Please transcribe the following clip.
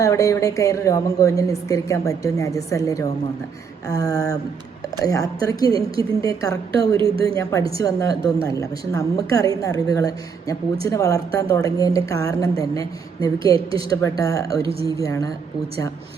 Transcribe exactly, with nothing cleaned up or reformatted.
അവിടെ ഇവിടെ കയറി രോമം കൊഞ്ഞ് നിസ്കരിക്കാൻ പറ്റുമോ, നജസല്ലേ രോമമെന്ന്. അത്രയ്ക്ക് എനിക്കിതിന്റെ കറക്റ്റ് ഒരു ഇത് ഞാൻ പഠിച്ചു വന്ന ഇതൊന്നുമല്ല. പക്ഷെ നമുക്കറിയുന്ന അറിവുകൾ, ഞാൻ പൂച്ചനെ വളർത്താൻ തുടങ്ങിയതിന്റെ കാരണം തന്നെ നബിക്ക് ഏറ്റവും ഇഷ്ടപ്പെട്ട ഒരു ജീവിയാണ് പൂച്ച.